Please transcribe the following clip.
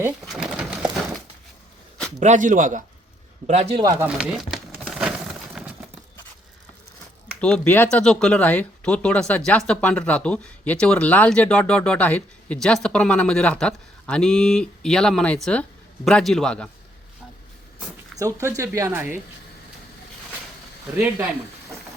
ब्राझील वाघा. ब्राझील वाघामध्ये तो बियाचा जो कलर आहे तो थोडासा जास्त पांढरा राहतो. याच्यावर लाल जे dot dot dot आहेत हे जास्त प्रमाणामध्ये राहतात आणि याला म्हणायचं ब्राझील वाघा. चौथं जे बियाणं आहे रेड डायमंड.